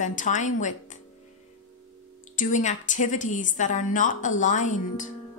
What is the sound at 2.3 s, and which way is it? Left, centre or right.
A woman's voice, left.